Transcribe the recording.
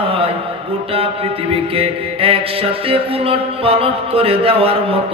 গোটা পৃথিবীকে একসাথে উলট পালট করে দেওয়ার মতো।